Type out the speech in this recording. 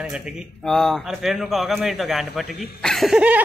घट गई। हाँ। और फिर नु कहोगा मेरी तो गांड पट गई।